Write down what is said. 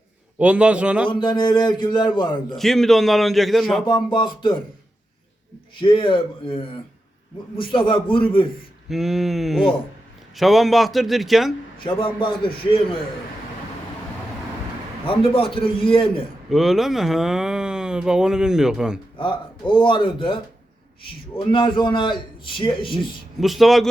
Ondan sonra Ondan evvelkiler vardı. Kimdi ondan öncekiler mi? Şaban Baktır. Mustafa Gürbüz. O. Şaban Bahtır derken? Şaban Baktır Hamdi Baktır'ın yeğeni. Öyle mi? Ha, bak onu bilmiyorum ben. Ha, o vardı. Ondan sonra Mustafa.